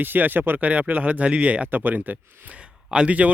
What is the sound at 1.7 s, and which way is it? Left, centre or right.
Speech, right.